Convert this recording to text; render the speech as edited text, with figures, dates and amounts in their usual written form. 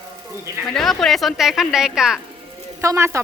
มาเด้อผู้ใดสนใจขั้นใดกะโทรมาสอบ